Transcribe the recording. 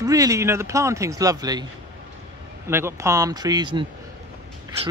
Really, you know, the planting's lovely. And they've got palm trees and